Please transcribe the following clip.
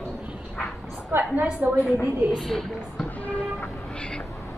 It's quite nice the way they did it. It's like this.